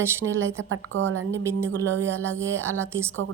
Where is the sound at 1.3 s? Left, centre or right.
Centre.